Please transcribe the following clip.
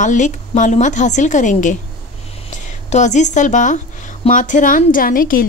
मालूमात हासिल करेंगे। तो अज़ीज़ तलबा, माथेरान जाने के